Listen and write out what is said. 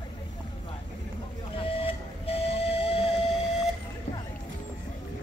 (no speech)